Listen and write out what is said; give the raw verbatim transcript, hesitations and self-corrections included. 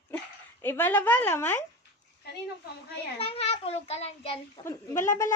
Eh, bala-bala man. Kaninong kamukha yan? Lang ha, tulog ka lang dyan. Bala-bala.